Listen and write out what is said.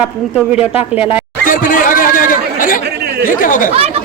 आपण तो व्हिडिओ टाकलेला आहे. चेयर पे नहीं, आगे आगे आगे. अरे, ये क्या हो गया?